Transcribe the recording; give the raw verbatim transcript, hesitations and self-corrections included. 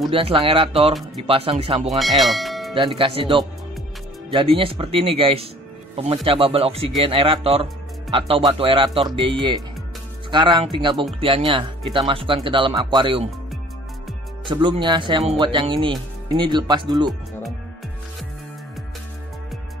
Kemudian selang aerator dipasang di sambungan L dan dikasih dop. Jadinya seperti ini guys, pemecah bubble oksigen aerator atau batu aerator D I Y. Sekarang tinggal pembuktiannya, kita masukkan ke dalam akuarium. Sebelumnya saya membuat yang ini, ini dilepas dulu.